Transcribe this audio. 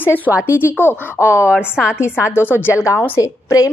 से स्वाति जी को और साथ ही साथ दोस्तों जलगांव से प्रेम।